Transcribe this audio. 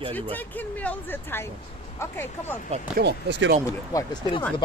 You're taking me all the time. Okay, come on. Right, come on, let's get on with it. Right, let's get into the